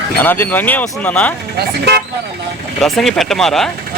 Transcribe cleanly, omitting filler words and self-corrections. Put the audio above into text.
అన్నా దీని రంగు ఏం వస్తుందన్నా? రసంగి పెట్టమారా?